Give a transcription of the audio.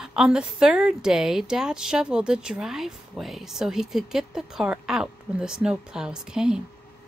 On the third day, Dad shoveled the driveway so he could get the car out when the snowplows came.